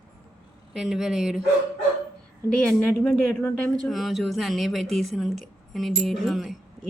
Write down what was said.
2007. అంటే అన్నిటి మీద డేట్లు ఉంటాయేమో చూడు. చూసి అన్నీ పెట్టి తీసాను, అందుకే అన్ని డేట్లు ఉన్నాయి.